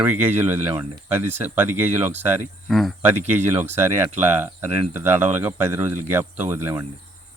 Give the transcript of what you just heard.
20 కేజీలు వదిలేమండి. 10 కేజీలు ఒకసారి, 10 కేజీలు ఒకసారి, అట్లా రెండు తడవలుగా 10 రోజుల గ్యాప్తో వదిలేమండి.